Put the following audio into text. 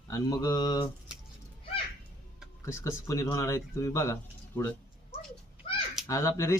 आणि मग कसं कसं पनीर होणार आहे ते तुम्ही बघा पुढं. आज आपल्या.